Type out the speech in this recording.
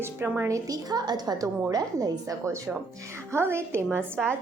પ્રમાણે તીખા અથવા તો મોડા લઈ શકો છો. હવે તેમાં સ્વાદ